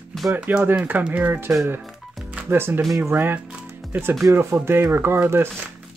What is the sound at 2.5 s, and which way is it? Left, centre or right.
Speech, right.